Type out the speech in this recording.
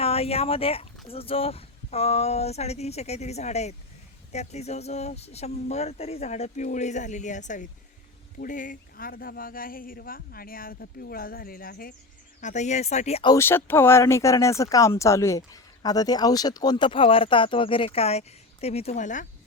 यामध्ये जो जो 350 काहीतरी झाडं आहेत, त्यातली जवळजवळ 100 तरी झाडं पिवळी झालेली असावीत. पुढे अर्धा भाग आहे हिरवा आणि अर्धा पिवळा झालेला आहे. आता यासाठी औषध फवारणी करण्याचं काम चालू आहे. आता ते औषध कोणतं फवारतात वगैरे काय ते मी तुम्हाला.